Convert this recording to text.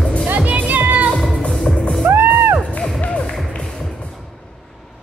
Go, Danielle! Woo!